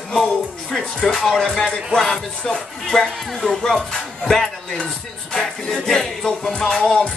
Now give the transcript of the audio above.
Mode, trench the automatic rhyme itself, rap through the rough, battling since back in the days. Open my arms.